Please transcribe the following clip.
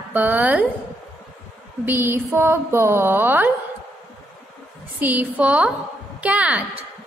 Apple, B for ball, C for cat.